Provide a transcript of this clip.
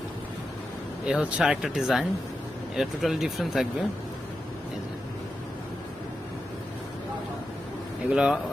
এ হচ্ছে আরেকটা ডিজাইন, এটা টোটালি ডিফারেন্ট থাকবে। এগুলো।